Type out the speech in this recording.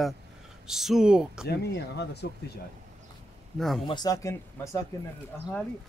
سوق. جميع هذا سوق تجاري. نعم. ومساكن الأهالي.